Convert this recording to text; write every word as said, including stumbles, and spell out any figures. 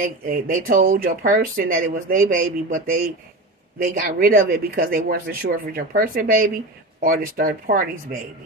They, they told your person that it was their baby, but they, they got rid of it because they weren't so sure if it was your person baby or this third party's baby.